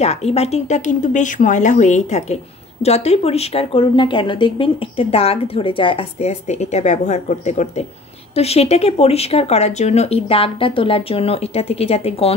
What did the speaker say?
এই বাটিটা কিন্তু বেশ ময়লা হয়েই থাকে, যতই পরিষ্কার করুন না কেন দেখবেন একটা দাগ ধরে যায় আস্তে আস্তে এটা ব্যবহার করতে করতে। তো সেটাকে পরিষ্কার করার জন্য, এই দাগটা তোলার জন্য, এটা থেকে যাতে গন্ধ